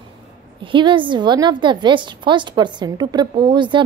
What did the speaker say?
He was one of the first person to propose the